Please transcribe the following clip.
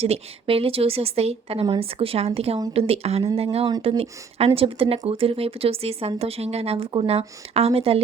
వెళ్ళి చూసొస్తే తన మనసుకు శాంతిగా ఉంటుంది, ఆనందంగా ఉంటుంది అని చెబుతున్న కూతురు వైపు చూసి సంతోషంగా నవ్వుకున్న ఆమె తల్లి.